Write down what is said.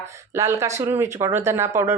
लाल काश्मीरी मिरची पावडर, धना पावडर.